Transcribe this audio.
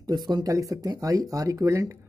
तो इसको हम क्या लिख सकते हैं, I R equivalent.